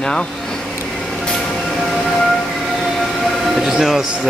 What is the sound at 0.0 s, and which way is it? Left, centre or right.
Speech, centre.